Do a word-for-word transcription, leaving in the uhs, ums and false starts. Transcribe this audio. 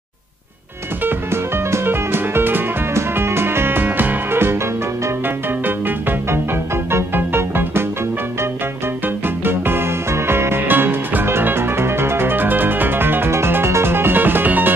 (no speech)